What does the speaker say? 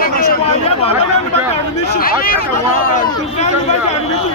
Ataka.